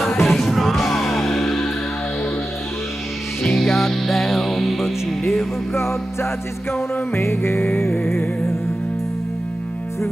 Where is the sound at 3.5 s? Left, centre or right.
Centre.